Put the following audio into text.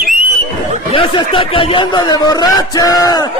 ¡Ya se está cayendo de borracha!